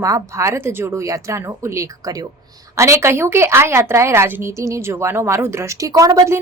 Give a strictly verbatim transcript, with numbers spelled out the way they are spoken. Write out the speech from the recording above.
ભારત જોડો યાત્રાનો ઉલ્લેખ કર્યો અને કહ્યું કે આ યાત્રાએ રાજનીતિને જોવાનો મારો દ્રષ્ટિકોણ બદલી.